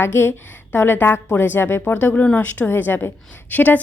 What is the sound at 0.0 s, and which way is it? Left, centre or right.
A woman's voice, left.